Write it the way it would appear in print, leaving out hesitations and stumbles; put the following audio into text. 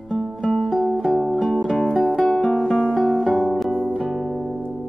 (no speech)